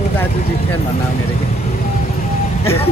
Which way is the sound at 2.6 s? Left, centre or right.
Centre.